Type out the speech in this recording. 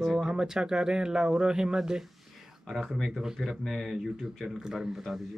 तो हम अच्छा कर रहे हैं, अल्लाह और हिम्मत दे। और आखिर में एक दफ़ा फिर अपने यूट्यूब चैनल के बारे में बता दीजिए।